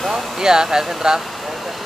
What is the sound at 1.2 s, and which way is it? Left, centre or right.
Vehicle, centre.